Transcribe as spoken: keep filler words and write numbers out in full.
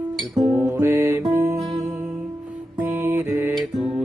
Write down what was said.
도레미 미레 도.